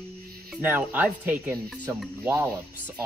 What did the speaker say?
Now, I've taken some wallops.